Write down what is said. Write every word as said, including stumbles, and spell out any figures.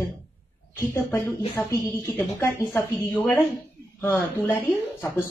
Kita perlu insafi diri kita, bukan insafi diri orang lain. Ha, itulah dia. Siapa.